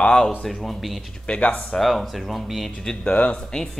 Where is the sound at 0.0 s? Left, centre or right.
Left.